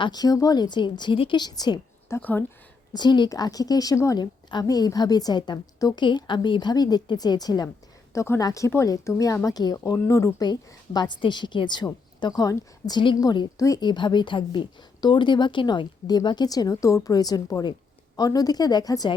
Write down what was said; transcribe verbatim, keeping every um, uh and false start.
আখিও বলে যে ঝিলিক এসেছে। তখন ঝিলিক আখিকে এসে বলে, আমি এইভাবেই চাইতাম তোকে, আমি এভাবেই দেখতে চেয়েছিলাম। তখন আখি বলে, তুমি আমাকে অন্য রূপে বাঁচতে শিখিয়েছ। তখন ঝিলিক বলে, তুই এভাবেই থাকবি, তোর দেবাকে নয়, দেবাকে যেন তোর প্রয়োজন পড়ে। অন্যদিকে দেখা যায়।